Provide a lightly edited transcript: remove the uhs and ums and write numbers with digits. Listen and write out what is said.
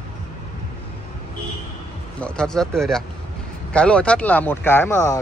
Nội thất rất tươi đẹp. Cái nội thất là một cái mà.